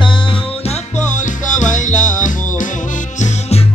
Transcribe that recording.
Una polca bailamos.